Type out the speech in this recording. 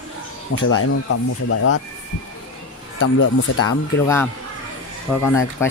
1,7 cộng 1,7W, trọng lượng 1,8 kg. Rồi con này quay.